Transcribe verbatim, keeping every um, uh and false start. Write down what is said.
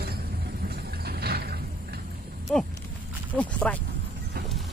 Oh, oh, strike.